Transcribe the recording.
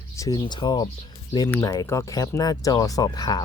ชื่นชอบเล่มไหนก็แคปหน้าจอสอบถาม